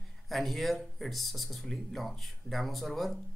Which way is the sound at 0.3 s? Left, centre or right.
Centre.